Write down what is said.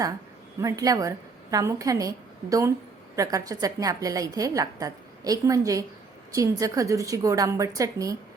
म्हटल्यावर प्रामुख्याने दोन प्रकारच्या चटण्या आपल्याला इथे लागतात. एक म्हणजे चिंच खजूरची गोड आंबट चटणी.